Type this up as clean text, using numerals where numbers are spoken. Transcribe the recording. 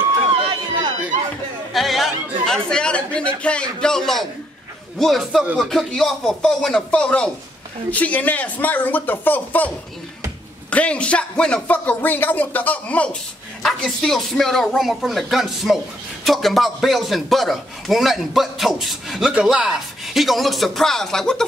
Hey, I say I done been to came dolo. Wood stuck with cookie off a four in a photo. Cheating ass Myron with the fofo. Game shot when the fuck a ring, I want the utmost. I can still smell the aroma from the gun smoke. Talking about bells and butter, want nothing but toast. Look alive, he gon' look surprised like what the